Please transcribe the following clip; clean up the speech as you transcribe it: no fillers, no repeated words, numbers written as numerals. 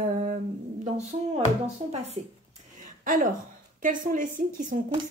dans son passé. Alors, quels sont les signes qui sont